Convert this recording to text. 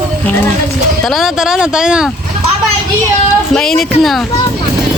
Tara na, tara na, tayo na. Bye-bye, Gio! Mainit na.